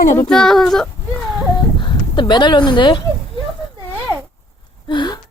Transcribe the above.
아니야, 높이. 공태환 선수. 일단 매달렸는데.